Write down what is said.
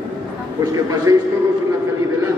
Pues que paséis todos una feliz velada.